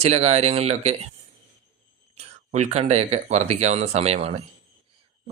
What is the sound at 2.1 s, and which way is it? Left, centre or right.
Speech, right.